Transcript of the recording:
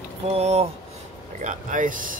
Full. I got ice.